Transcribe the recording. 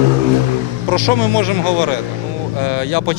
Про що ми можемо говорити? Ну, я